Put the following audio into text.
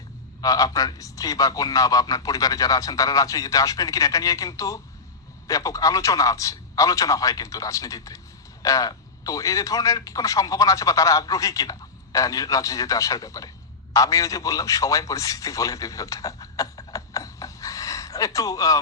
আপনার স্ত্রী বা কন্যা বা আপনার পরিবারে যারা আছেন তারা রাজনীতিতে আসবেন কিনা, এটা নিয়ে কিন্তু ব্যাপক আলোচনা আছে, আলোচনা হয় কিন্তু রাজনীতিতে। তো এই ধরনের কি কোনো সম্ভাবনা আছে বা তারা আগ্রহী কিনা রাজনীতিতে আসার ব্যাপারে? আমি ওই যে বললাম, সময় পরিস্থিতি বলে দেবে ওটা। একটু।